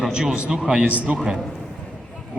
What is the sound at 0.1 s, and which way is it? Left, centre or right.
A man's voice, centre.